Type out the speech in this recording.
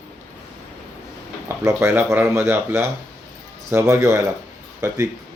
आपला पहिला फराळमध्ये आपला सहभागी व्हायला प्रतीक.